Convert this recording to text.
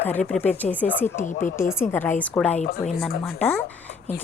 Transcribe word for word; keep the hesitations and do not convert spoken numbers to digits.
Curry prepare చేసేసి, tea పెట్టేసి, ఇంకా రైస్ కూడా అయిపోయిందనమాట. ఇంక.